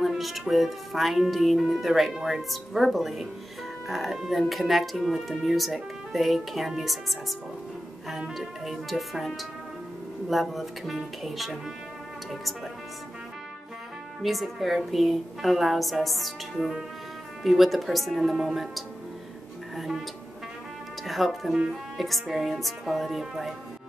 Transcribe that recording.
Challenged with finding the right words verbally, then connecting with the music, they can be successful and a different level of communication takes place. Music therapy allows us to be with the person in the moment and to help them experience quality of life.